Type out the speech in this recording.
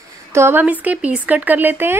तो अब हम इसके पीस कट कर लेते हैं।